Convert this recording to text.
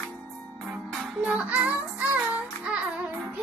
No, I.